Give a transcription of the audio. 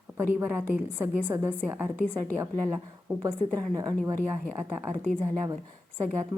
परिवारातील सगळे सदस्य आरतीसाठी आपल्याला उपस्थित राहणं अनिवार्य आहे. आता आरती झाल्यावर सगळ्यात.